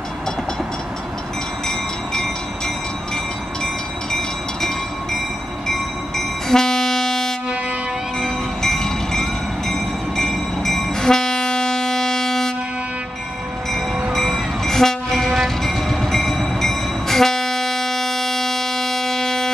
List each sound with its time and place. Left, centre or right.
3.6 s train: centre
14.6 s train: centre